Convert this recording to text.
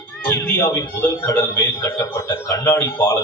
இந்தியாவின் முதல் கடல் மேல் கட்டப்பட்ட கண்ணாடி பாலம்.